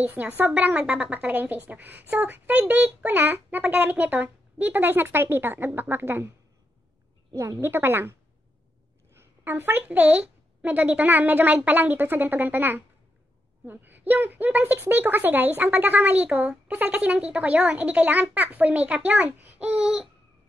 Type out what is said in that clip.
Nyo. Sobrang magbabakbak talaga yung face nyo. So, third day ko na, na paggagamit nito, dito guys, nag-start dito. Nagbakbak dyan. Yan, dito pa lang. Fourth day, medyo dito na, medyo mild pa lang dito sa ganto-ganto na. Yan. Yung pang sixth day ko kasi guys, ang pagkakamali ko, kasal kasi ng tito ko yon. Eh di kailangan pack full makeup yon. Eh,